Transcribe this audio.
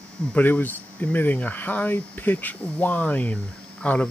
But it was emitting a high-pitched whine out of